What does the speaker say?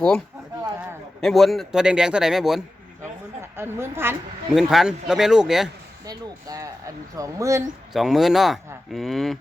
ผม สวัสดีค่ะ แม่บนตัวแดงๆเท่าไหร่แม่บน 20,000 อันหมื่นพัน 10,000แล้วแม่ลูกเดี๋ยว แม่ลูกอ่ะอัน20,000 20,000เนาะ ค่ะ อืม